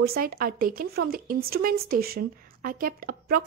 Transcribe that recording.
Boresight are taken from the instrument station are kept